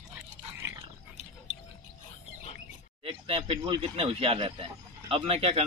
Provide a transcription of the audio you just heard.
देखते हैं पिटबुल कितने होशियार रहते हैं। अब मैं क्या करने